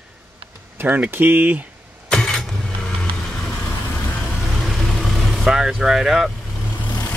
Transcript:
Turn the key. Fires right up.